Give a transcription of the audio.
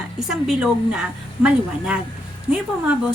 Isang bilog na maliwanag. Ngayon po mga boss,